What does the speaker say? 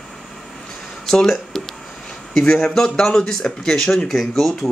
So if you have not downloaded this application, you can go to